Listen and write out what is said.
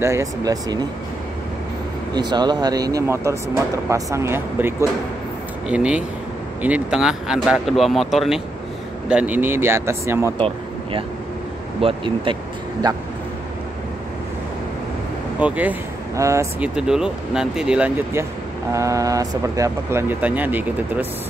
Ya sebelah sini. Insya Allah hari ini motor semua terpasang ya. Berikut ini di tengah antara kedua motor nih, dan ini di atasnya motor ya, buat intake duct. Oke, segitu dulu, nanti dilanjut ya. Seperti apa kelanjutannya diikuti terus.